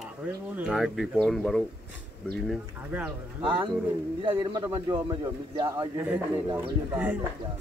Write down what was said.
Naik di pohon baru begini. Turun.